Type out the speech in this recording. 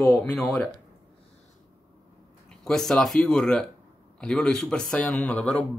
Minore. Questa è la figure a livello di Super Saiyan 1, davvero.